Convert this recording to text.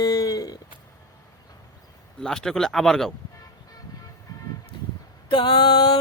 লাস্টে করলে আবার গাও। কাল।